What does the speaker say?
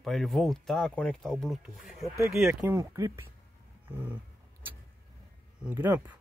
Para ele voltar a conectar o Bluetooth. Eu peguei aqui um clipe, um grampo.